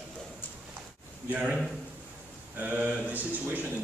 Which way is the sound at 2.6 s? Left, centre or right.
Right.